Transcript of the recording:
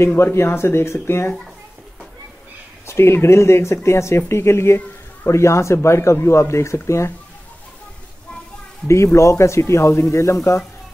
Work यहाँ से देख सकते हैं, स्टील ग्रिल देख सकते हैं सेफ्टी के लिए, और यहाँ से बाहर का व्यू आप देख सकते हैं। डी ब्लॉक है सिटी हाउसिंग झेलम का।